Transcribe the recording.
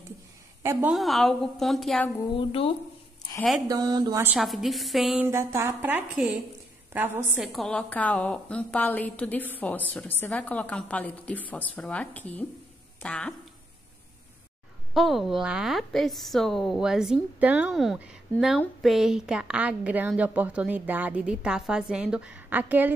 É bom algo pontiagudo, redondo, uma chave de fenda, tá? Pra quê? Pra você colocar, ó, um palito de fósforo. Você vai colocar um palito de fósforo aqui, tá? Olá, pessoas! Então, não perca a grande oportunidade de estar fazendo aquele